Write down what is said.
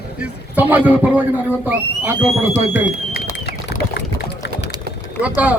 ಈ ಸಮಾಜದ ಪರವಾಗಿ ನಾನು ಇವತ್ತು ಆಗ್ರಹ ಪಡಿಸ್ತಾ ಇದ್ದೇನೆ. ಇವತ್ತ.